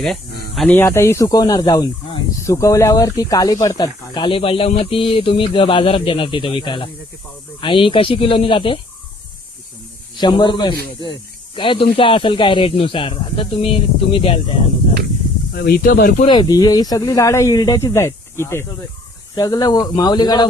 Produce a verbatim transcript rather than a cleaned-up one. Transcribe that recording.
काय? आणि आता ही सुकवणार जाऊन, सुकवल्यावर ती काली पडतात. काली पडल्यावर मग ती तुम्ही ज- बाजारात देणार तिथे विकायला. आणि ही कशी किलोनी जाते? शंभर रुपये. काय तुमचा असेल काय रेट नुसार, आता तुम्ही तुम्ही द्याल त्यानुसार. इथं भरपूर आहे. ही ही सगळी झाडं हिरड्याचीच आहेत इथे सगळं. माऊलीगडा.